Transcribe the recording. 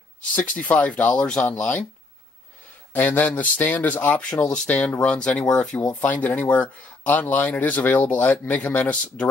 $65 online. And then the stand is optional. The stand runs anywhere. If you won't find it anywhere online, it is available at Mig Jimenez.